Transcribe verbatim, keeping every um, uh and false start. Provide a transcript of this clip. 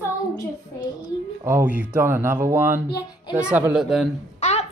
Soldier theme. Oh, you've done another one. Yeah. Let's have a look then.